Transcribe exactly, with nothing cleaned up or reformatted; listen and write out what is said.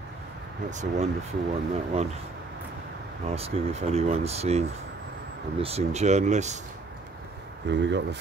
That's a wonderful one, that one. Asking if anyone's seen a missing journalist. And we got the